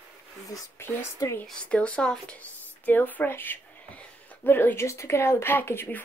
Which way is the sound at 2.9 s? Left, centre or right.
Left.